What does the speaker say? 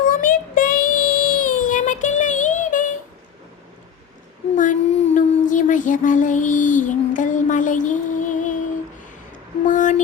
உமித்தை எமக்கில்லை ஈடே. மன்னும் இமயமலை எங்கள் மலையே.